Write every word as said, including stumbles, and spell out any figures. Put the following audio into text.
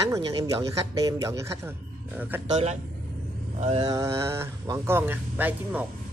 Rồi nha, em dọn cho khách, đây em dọn cho khách thôi, ờ, khách tới lấy. Ờ, vẫn còn nha, ba chín một.